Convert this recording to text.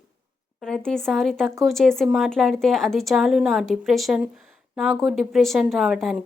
ప్రతిసారి తక్కువ చేసి మాట్లాడితే అది చాలు నాకు డిప్రెషన్ రావటానికి.